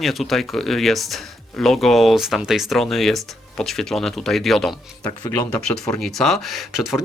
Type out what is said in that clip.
Tutaj jest logo, z tamtej strony jest podświetlone tutaj diodą. Tak wygląda przetwornica.